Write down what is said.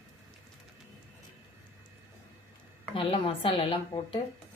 நல்லா மசாலாலாம் போட்டு.